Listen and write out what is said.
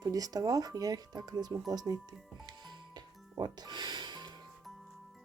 Подіставав, я їх так і не змогла знайти. От.